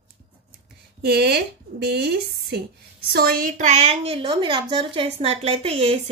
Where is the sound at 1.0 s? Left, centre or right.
Right.